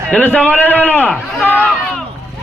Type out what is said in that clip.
గెలుస్తామా లేదా మనమా?